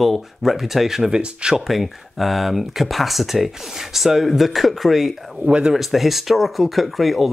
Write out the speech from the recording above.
Reputation of its chopping capacity. So the Khukri, whether it's the historical Khukri or